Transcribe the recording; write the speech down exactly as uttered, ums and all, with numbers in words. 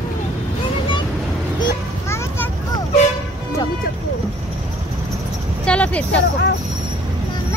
चलो फिर चक्कू.